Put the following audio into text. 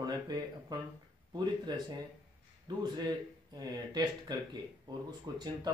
होने पे अपन पूरी तरह से दूसरे टेस्ट करके और उसको चिंता।